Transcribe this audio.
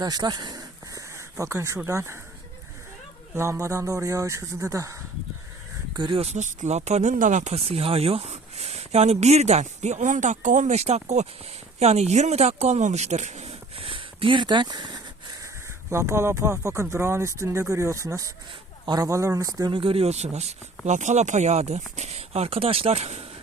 Arkadaşlar, bakın şuradan lambadan doğru yağış hızını da görüyorsunuz. Lapanın da lapası yağıyor. Yani birden bir 10 dakika, 15 dakika, yani 20 dakika olmamıştır. Birden lapa lapa, bakın durağın üstünde görüyorsunuz. Arabaların üstlerini görüyorsunuz. Lapa lapa yağdı. Arkadaşlar.